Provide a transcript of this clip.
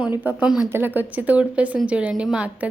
మోని పాప మధ్యలోకి వచ్చి తూడిపేస్తుంది చూడండి మా అక్క.